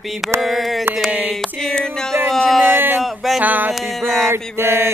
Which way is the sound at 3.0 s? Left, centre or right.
Centre.